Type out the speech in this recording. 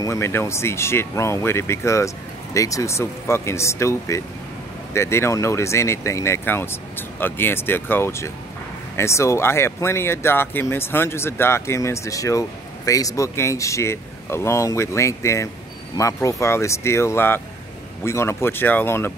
Women don't see shit wrong with it because they too so fucking stupid that they don't notice anything that counts against their culture. And so I have plenty of documents, hundreds of documents to show Facebook ain't shit, along with LinkedIn. My profile is still locked. We're gonna put y'all on the